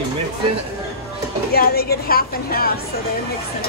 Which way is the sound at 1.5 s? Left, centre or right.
Left.